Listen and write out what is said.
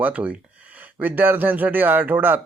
होईल. विद्यार्थ्यांसाठी हा आठवडा.